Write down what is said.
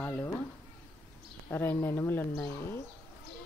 రెండు ఎనుములు ఉన్నాయి.